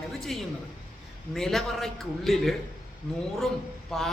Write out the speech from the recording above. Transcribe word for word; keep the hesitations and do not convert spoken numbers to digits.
ഇത് ചെയ്യുന്നത്. നിലവറയ്ക്കുള്ളിൽ നൂറും.